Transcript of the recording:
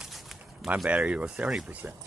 My battery was 70%.